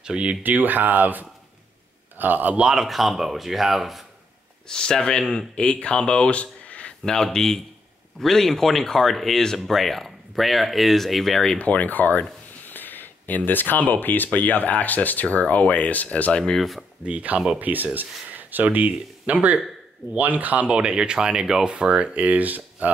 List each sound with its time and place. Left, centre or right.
0.0 s speech: right
0.4 s a man's voice: right
2.7 s speech: centre
4.6 s speech: centre
7.3 s speech: centre
11.5 s speech: left
16.4 s speech: centre
17.0 s speech: right